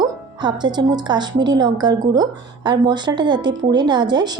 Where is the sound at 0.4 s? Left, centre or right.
Centre.